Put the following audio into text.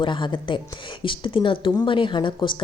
ಆಗುತ್ತೆ. ಇಷ್ಟು ದಿನ ತುಂಬಾ ಹಣಕ್ಕೋಸ್ಕರ.